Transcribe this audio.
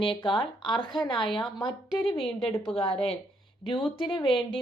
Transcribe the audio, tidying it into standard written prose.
നേക്കാൾ അർഹനായ മറ്റൊരു വീണ്ടെടുപ്പുകാരൻ രൂത്തിന് വേണ്ടി.